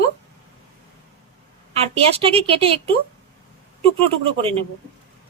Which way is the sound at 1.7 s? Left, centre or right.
Centre.